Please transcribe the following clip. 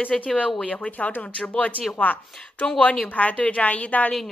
CCTV 5也会调整直播计划。中国女排对战意大利女。